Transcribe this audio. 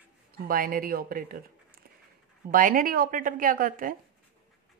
Binary operator. Binary operator क्या करते हैं?